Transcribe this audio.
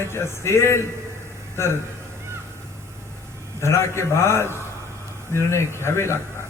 असेल तर धडाकेबाज निर्णय घ्यावे लागतात.